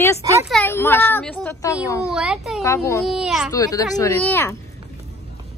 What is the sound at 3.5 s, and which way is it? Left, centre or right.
A woman's voice, centre.